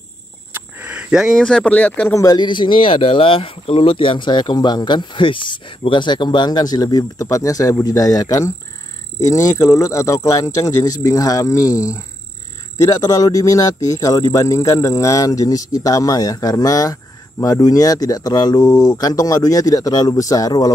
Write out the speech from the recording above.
Yang ingin saya perlihatkan kembali di sini adalah kelulut yang saya kembangkan. Bukan saya kembangkan sih, lebih tepatnya saya budidayakan. Ini kelulut atau kelanceng jenis Binghami. Tidak terlalu diminati kalau dibandingkan dengan jenis Itama ya, karena madunya tidak terlalu, kantong madunya tidak terlalu besar.